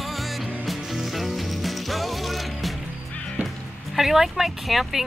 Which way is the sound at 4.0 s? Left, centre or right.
Centre.